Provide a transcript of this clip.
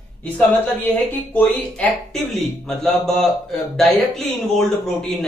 इसका मतलब यह है कि कोई एक्टिवली मतलब directly involve protein.